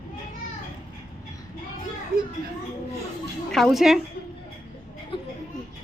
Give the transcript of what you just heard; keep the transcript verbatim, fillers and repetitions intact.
ખાવું છે?